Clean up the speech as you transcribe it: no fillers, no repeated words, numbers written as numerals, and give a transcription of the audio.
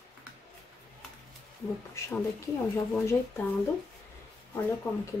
Vou puxando aqui, ó, já vou ajeitando. Olha como que